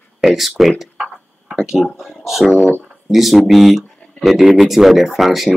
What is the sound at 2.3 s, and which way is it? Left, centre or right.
Speech, centre.